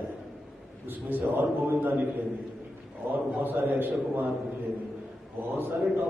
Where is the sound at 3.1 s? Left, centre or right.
Right.